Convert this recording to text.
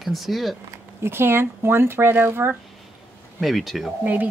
Can see it. You can? One thread over? Maybe two. Maybe.